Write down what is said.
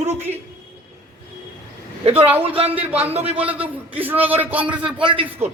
শুরু কি? এ তো রাহুল গান্ধীর বান্ধবী বলে তো কৃষ্ণনগরে কংগ্রেসের পলিটিক্স করছে।